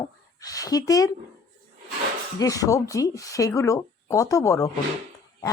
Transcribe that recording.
শীতের যে সবজি সেগুলো কত বড় হলো।